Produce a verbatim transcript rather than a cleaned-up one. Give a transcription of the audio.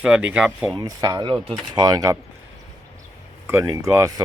สวัสดีครับ ผมสารโรจน์ทศพรครับ ก่อนหนึ่งก็ส